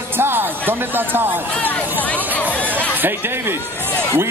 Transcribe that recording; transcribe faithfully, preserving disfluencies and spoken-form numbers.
Todd. ¿Dónde está Todd? Hey, David. We